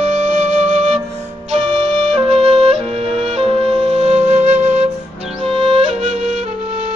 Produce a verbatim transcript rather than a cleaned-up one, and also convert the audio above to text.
(no speech)